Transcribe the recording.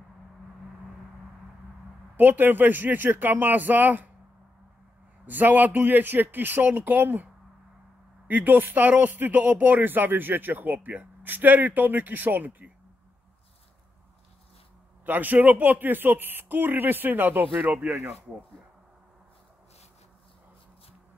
Potem weźmiecie kamaza, załadujecie kiszonką i do starosty, do obory zawieziecie, chłopie. 4 tony kiszonki. Także roboty jest od skurwysyna do wyrobienia, chłopie.